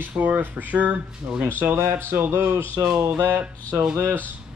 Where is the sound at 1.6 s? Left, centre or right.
Right.